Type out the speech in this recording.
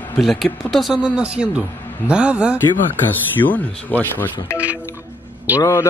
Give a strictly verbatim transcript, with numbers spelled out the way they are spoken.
Pela, ¿qué putas andan haciendo? Nada. ¿Qué vacaciones? Watch, watch, watch. What up?